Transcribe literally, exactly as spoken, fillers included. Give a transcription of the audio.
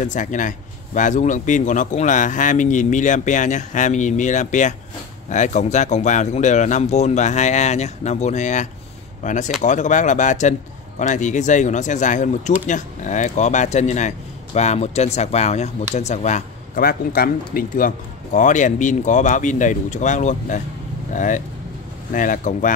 Chân sạc như này. Và dung lượng pin của nó cũng là hai mươi nghìn mi li am pe nhá, hai mươi nghìn mi li am pe. Đấy, cổng ra cổng vào thì cũng đều là năm vôn và hai A nhá, năm vôn hai A. Và nó sẽ có cho các bác là ba chân. Con này thì cái dây của nó sẽ dài hơn một chút nhá. Đấy, có ba chân như này và một chân sạc vào nhá, một chân sạc vào. Các bác cũng cắm bình thường, có đèn pin, có báo pin đầy đủ cho các bác luôn. Đây. Đấy. Này là cổng vào.